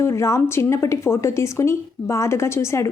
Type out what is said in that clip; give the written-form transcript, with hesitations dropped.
రామ్ చిన్నప్పటి ఫోటో తీసుకుని బాధగా చూశాడు.